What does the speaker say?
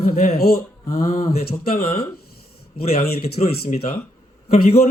네. 아. 네, 적당한 물의 양이 이렇게 들어 있습니다. 그럼 이거를.